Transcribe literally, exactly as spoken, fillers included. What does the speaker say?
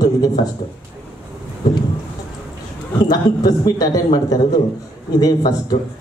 ಇದೇ ಫಸ್ಟು. ನಾನು press meet attend ಮಾಡ್ತಾ ಇರೋದು ಇದೇ ಫಸ್ಟು.